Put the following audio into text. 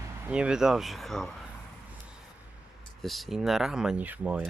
Niby dobrze koło. To jest inna rama niż moja.